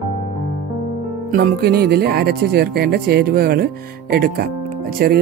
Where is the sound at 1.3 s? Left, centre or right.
Centre.